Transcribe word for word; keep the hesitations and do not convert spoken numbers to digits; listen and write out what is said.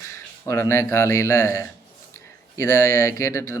உடனே காலையில் இதை கேட்டுட்டு.